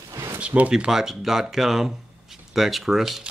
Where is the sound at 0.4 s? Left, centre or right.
Right.